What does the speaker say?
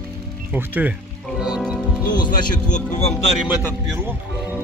Ух ты. Вот. Ну, значит, вот мы вам дарим этот пирог.